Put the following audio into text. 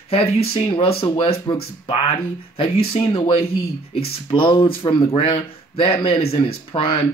Have you seen Russell Westbrook's body? Have you seen the way he explodes from the ground? That man is in his prime.